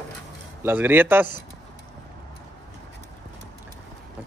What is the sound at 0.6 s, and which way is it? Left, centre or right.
Speech, centre.